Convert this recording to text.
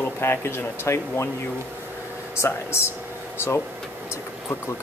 Little package in a tight 1U size. So, take a quick look.